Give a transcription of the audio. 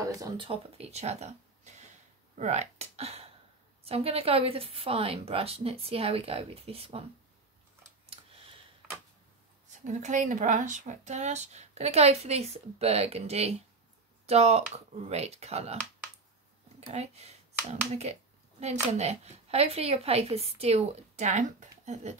Colours on top of each other. Right, so I'm going to go with a fine brush and let's see how we go with this one. So I'm going to clean the brush, wet brush. I'm going to go for this burgundy dark red colour. Okay, so I'm going to get plenty on there. Hopefully your paper's still damp at the